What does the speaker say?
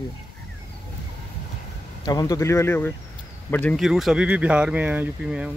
अब हम तो दिल्ली वाले हो गए, बट जिनकी रूट्स अभी भी बिहार में हैं, यूपी में हैं।